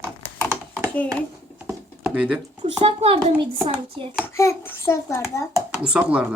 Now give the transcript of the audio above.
Şeyde. Neydi? Pursaklar'da mıydı sanki? He, Pursaklar'da. Usaklar'da.